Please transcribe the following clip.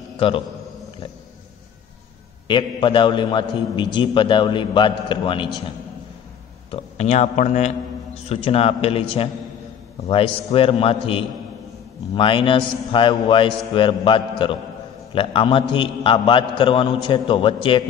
કરો. એટલે એક પદાવલીમાંથી બીજી પદાવલી બાદ કરવાની છે. તો અહીંયા આપણને સૂચના આપેલી છે, વાય સ્ક્વેરમાંથી -5 વાય સ્ક્વેર બાદ કરો. એટલે આમાંથી આ બાદ કરવાનું છે, તો વચ્ચે એક.